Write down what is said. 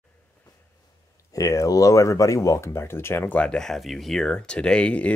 Hello everybody, welcome back to the channel. Glad to have you here. Today